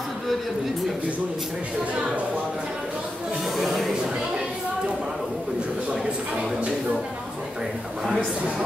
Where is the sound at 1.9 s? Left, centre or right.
Right.